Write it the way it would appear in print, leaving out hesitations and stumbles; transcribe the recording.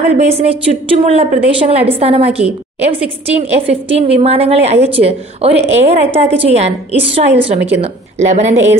ബേസിനെ ചുറ്റുമുള്ള പ്രദേശങ്ങൾ അടിസ്ഥാനമാക്കി F-16, F-15 വിമാനങ്ങളെ അയച്ച് ഒരു എയർ അറ്റാക്ക് ചെയ്യാൻ ഇസ്രായേൽ ശ്രമിക്കുന്നു. ലബനന്റെ എയർ